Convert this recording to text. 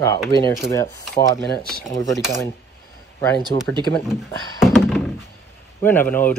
Alright, we've been here for about 5 minutes and we've already come in, ran into a predicament. We don't have an oil.